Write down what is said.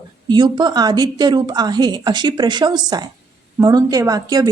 यूप आदित्यरूप आहे अशी प्रशंसा आहे, म्हणून ते वाक्य.